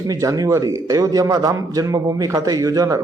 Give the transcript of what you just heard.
જાન્યુઆરી અયોધ્યામાં રામ જન્મભૂમિ ખાતે યોજાનાર.